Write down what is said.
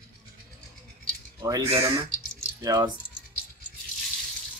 آئل گرم ہے، پیاز۔